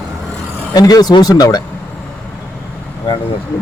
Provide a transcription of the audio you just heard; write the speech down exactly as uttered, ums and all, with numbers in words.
എനിക്ക് സോഴ്സ് ഉണ്ട് അവിടെ.